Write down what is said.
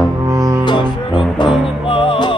You're sure to fall in love.